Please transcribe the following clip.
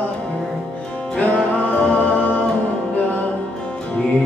गाऊंगा।